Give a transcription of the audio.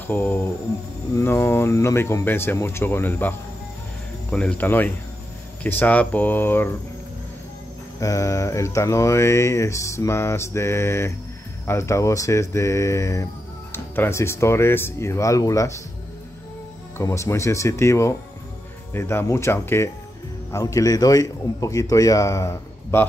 No me convence mucho con el bajo, con el Tannoy. Quizá por el Tannoy es más de altavoces de transistores y válvulas. Como es muy sensitivo, le da mucha, aunque le doy un poquito ya bajo.